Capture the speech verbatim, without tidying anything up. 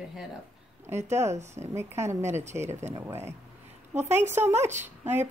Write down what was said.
Your head up. It does. It makes kind of meditative in a way. Well, thanks so much. I